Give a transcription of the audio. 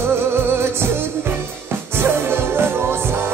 정으로.